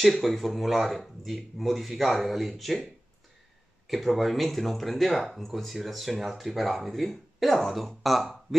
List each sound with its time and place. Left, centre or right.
0.0 s speech: centre